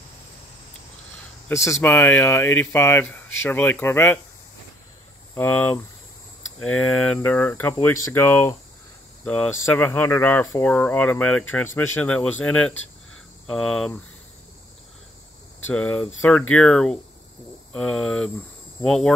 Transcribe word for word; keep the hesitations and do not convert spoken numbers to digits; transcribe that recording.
This is my uh, eighty-five Chevrolet Corvette. Um, and a couple weeks ago, the seven hundred R four automatic transmission that was in it, um, to third gear, um, won't work.